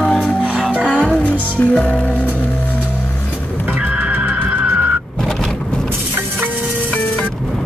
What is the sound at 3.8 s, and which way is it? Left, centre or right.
Music, right.